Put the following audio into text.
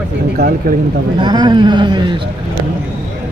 ಕಾಲು ಕೆಳಗಿಂತ.